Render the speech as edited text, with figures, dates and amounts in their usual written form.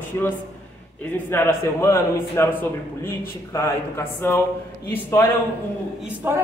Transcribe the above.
Apostilas. Eles me ensinaram a ser humano, me ensinaram sobre política, educação e história. História.